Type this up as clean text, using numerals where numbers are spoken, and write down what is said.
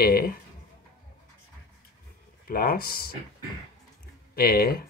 A plus A.